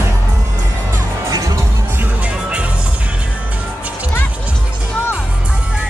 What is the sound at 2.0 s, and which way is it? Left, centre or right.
Music, centre.